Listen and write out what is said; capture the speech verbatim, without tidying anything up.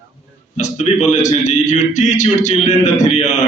বাস্তবেই বলেছেন যে if you teach your children the three R.